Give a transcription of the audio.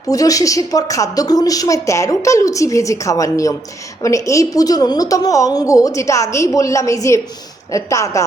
পুজো শেষের পর খাদ্য গ্রহণের সময় 13টা লুচি ভেজে খাওয়ার নিয়ম। মানে এই পুজোর অন্যতম অঙ্গ, যেটা আগেই বললাম, এই যে টাগা।